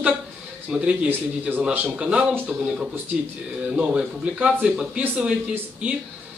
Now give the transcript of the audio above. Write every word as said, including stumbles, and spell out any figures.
Смотрите и следите за нашим каналом, чтобы не пропустить новые публикации. Подписывайтесь и